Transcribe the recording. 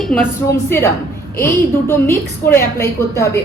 Mushroom serum, এই দুটো mix করে অ্যাপ্লাই করতে হবে।